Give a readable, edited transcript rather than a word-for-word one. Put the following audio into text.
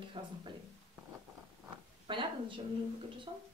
Разных полей. Понятно, зачем нужен package.json?